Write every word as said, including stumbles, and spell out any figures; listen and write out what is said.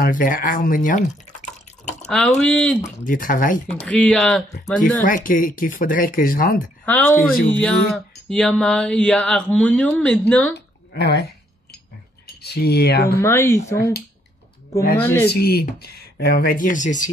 Dans le verre harmonium. Ah oui. Du travail. Écrit à qu'il faut que, qu'il faudrait que je rende. Ah oui, il y a, il y a, ma, il y a Harmonium maintenant. Ah ouais. Je suis. Euh, Comment ils sont? Comment là, je les... suis, euh, on va dire, je suis.